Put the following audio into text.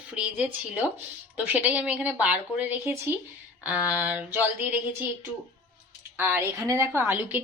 ফ্রিজে ছিল, তো সেটাই আমি এখানে বার করে রেখেছি, আর জল দিয়ে রেখেছি একটু। আর এখানে দেখো আলু কেটে।